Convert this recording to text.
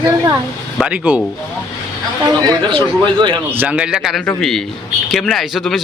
বাড়ি কো? জাঙ্গাইলা current office. কেমনে আইছো তুমি?